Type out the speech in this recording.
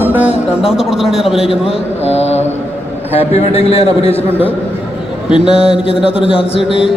രണ്ടാമത്തെ പടത്തിലാണ് ഞാൻ അഭിനയിക്കുന്നത്. ഹാപ്പി വെഡിങ്ങിൽ ഞാൻ അഭിനയിച്ചിട്ടുണ്ട്. പിന്നെ എനിക്ക് ഇതിന്റെ അകത്തൊരു ചാൻസ് കിട്ടി.